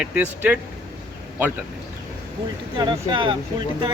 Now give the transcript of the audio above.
Tested alternate. কুলটিতে।